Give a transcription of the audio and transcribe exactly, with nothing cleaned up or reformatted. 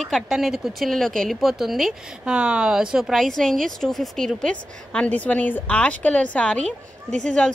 Cut అనేది కుచ్చిళ్ళలోకి వెళ్ళిపోతుంది. So price range is two fifty rupees. And this one is ash colour saree. This is also.